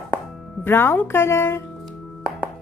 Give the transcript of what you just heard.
brown color.